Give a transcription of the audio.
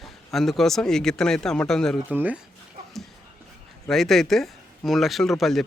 అందుకోసం ఈ గిత్తనైతే అమ్మటం జరుగుతుంది. రైతు అయితే 3 లక్షల రూపాయలు.